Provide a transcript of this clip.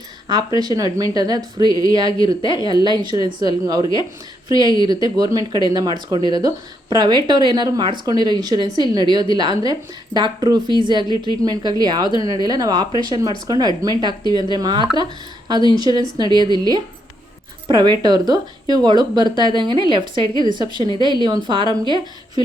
Operation, admit ಅಂದರೆ ಅದು free ಆಗಿರುತ್ತೆ. ಎಲ್ಲ ಇನ್ಶೂರೆನ್ಸ್ ಅಲ್ಲಿ ಅವ್ರಿಗೆ ಫ್ರೀಯಾಗಿರುತ್ತೆ, ಗೋರ್ಮೆಂಟ್ ಕಡೆಯಿಂದ ಮಾಡಿಸ್ಕೊಂಡಿರೋದು. ಪ್ರೈವೇಟ್ ಅವ್ರು ಏನಾದ್ರು ಮಾಡಿಸ್ಕೊಂಡಿರೋ ಇನ್ಶೂರೆನ್ಸ್ ಇಲ್ಲಿ ನಡೆಯೋದಿಲ್ಲ. ಅಂದರೆ ಡಾಕ್ಟ್ರು ಫೀಸೇ ಆಗಲಿ, ಟ್ರೀಟ್ಮೆಂಟ್ಗಾಗಲಿ ಯಾವುದೂ ನಡೆಯಲ್ಲ. ನಾವು ಆಪ್ರೇಷನ್ ಮಾಡಿಸ್ಕೊಂಡು ಅಡ್ಮಿಟ್ ಆಗ್ತೀವಿ ಅಂದರೆ ಮಾತ್ರ ಅದು ಇನ್ಶೂರೆನ್ಸ್ ನಡೆಯೋದಿಲ್ಲಿ ಪ್ರೈವೇಟ್ ಅವ್ರದ್ದು. ಇವಾಗ ಒಳಗೆ ಬರ್ತಾ ಇದ್ದಂಗೆ ಲೆಫ್ಟ್ ಸೈಡ್ಗೆ ರಿಸೆಪ್ಷನ್ ಇದೆ. ಇಲ್ಲಿ ಒಂದು ಫಾರಮ್ಗೆ ಫಿಲ್.